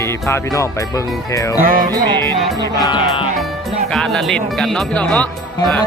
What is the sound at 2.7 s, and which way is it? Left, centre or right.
Music, centre.